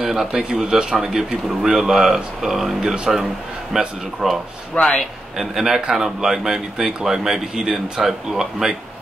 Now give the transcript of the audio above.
I think he was just trying to get people to realize and get a certain message across. Right. And that kind of like made me think like maybe he didn't make.